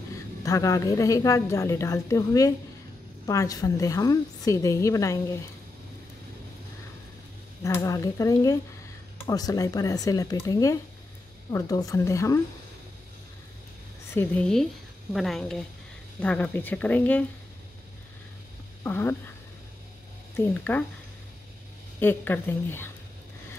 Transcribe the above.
धागा आगे रहेगा, जाली डालते हुए 5 फंदे हम सीधे ही बनाएंगे। धागा आगे करेंगे और सिलाई पर ऐसे लपेटेंगे और 2 फंदे हम सीधे ही बनाएंगे। धागा पीछे करेंगे और 3 का 1 कर देंगे।